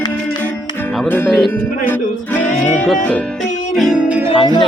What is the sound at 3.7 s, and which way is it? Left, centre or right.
Music, centre.